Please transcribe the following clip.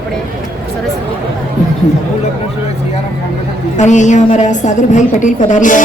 આપણે સરસ રીતે. અને અહીંયા અમારા સાગરભાઈ પટેલ પધારી રહ્યા.